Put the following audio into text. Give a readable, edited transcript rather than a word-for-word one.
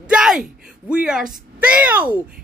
Day, we are still